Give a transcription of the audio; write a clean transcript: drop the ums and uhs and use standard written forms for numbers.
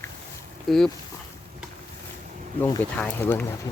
อึบ ลงไปถ่ายให้เบิ่งนะครับ